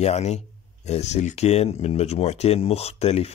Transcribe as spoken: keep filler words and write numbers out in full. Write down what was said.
يعني سلكين من مجموعتين مختلفين.